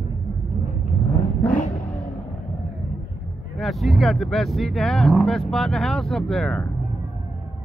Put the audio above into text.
Now she's got the best seat in the house, best spot in the house up there.